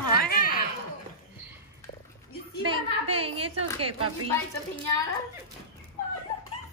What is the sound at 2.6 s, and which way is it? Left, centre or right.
Speech, centre.